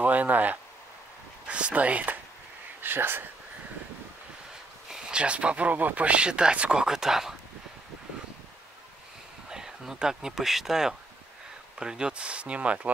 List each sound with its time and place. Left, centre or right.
0.0 s speech: right
2.8 s speech: right
4.8 s speech: centre
9.5 s speech: centre